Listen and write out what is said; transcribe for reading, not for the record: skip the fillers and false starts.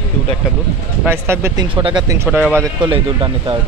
Cute একটা দুল, price থাকবে 300 টাকা। 300 টাকা বাজেট করলে এই দুলটা নিতে হবে।